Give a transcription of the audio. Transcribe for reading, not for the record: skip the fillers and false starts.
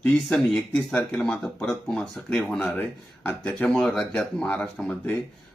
30 आणि 31 तारखेला मात्र परत पुन्हा सक्रिय होणार आहे आणि त्याच्यामुळे राज्यात महाराष्ट्रामध्ये.